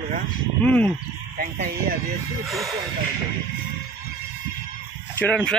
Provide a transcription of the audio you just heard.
టెంకాయ అవి వేసి పులుసు అంటారు. చూడండి.